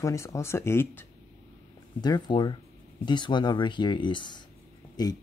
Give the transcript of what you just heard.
One is also 8. Therefore, this one over here is 8.